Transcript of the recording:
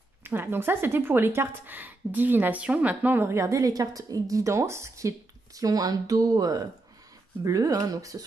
Voilà, donc ça c'était pour les cartes divination. Maintenant on va regarder les cartes guidance qui ont un dos bleu, hein, donc ce